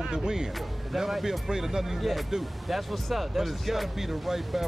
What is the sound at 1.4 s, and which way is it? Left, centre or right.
Speech, centre.